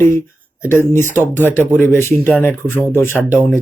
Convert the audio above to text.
একটা নিস্তব্ধ একটা পরিবেশ, ইন্টারনেট খুব সম্ভবত শাটডাউনে।